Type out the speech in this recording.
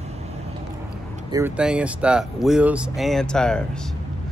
Everything in stock, wheels and tires.